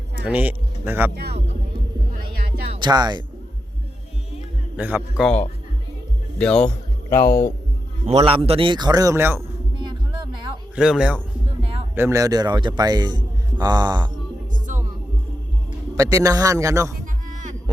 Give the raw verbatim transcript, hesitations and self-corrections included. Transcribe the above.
ทางนี้นะครับ เจ้ากับของภรรยาเจ้า ใช่นะครับก็เดี๋ยวเราหมอลำตอนนี้เขาเริ่มแล้ว แม่เขาเริ่มแล้ว เริ่มแล้ว เริ่มแล้ว เริ่มแล้วเดี๋ยวเราจะไปอ่า ส่ง ไปเต้นอาหารกันเนาะ เป็นอาหาร